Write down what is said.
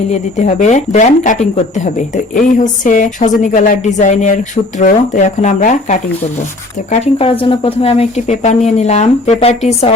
মিলিয়ে দিতে হবে, দেন কাটিং করতে হবে। তো এই হচ্ছে সজনী গলার ডিজাইনের সূত্র। তো এখন আমরা কাটিং করব। তো কাটিং করার জন্য প্রথমে আমি একটি পেপার নিয়ে নিলাম। পেপারটি